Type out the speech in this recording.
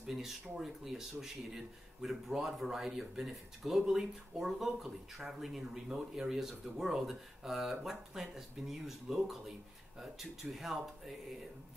Been historically associated with a broad variety of benefits, globally or locally, traveling in remote areas of the world. What plant has been used locally to help